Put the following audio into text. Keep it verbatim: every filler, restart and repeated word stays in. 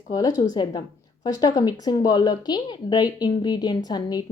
చేసుకోవాలో చూసేద్దాం. ఫస్ట్ ఒక మిక్సింగ్ బౌల్లోకి డ్రై ఇంగ్రీడియంట్స్ అన్నిటిని.